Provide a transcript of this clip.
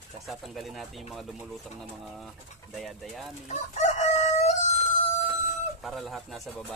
Tapos tatanggalin natin yung mga lumulutang na mga daya-dayami para lahat nasa baba.